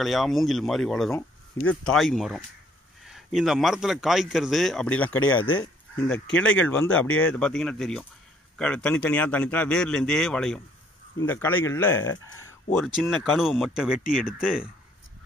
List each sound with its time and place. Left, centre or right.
0.0 s speech: centre
12.1 s speech: left
12.6 s speech: centre